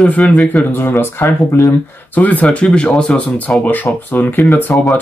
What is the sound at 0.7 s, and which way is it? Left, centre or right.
Speech, left.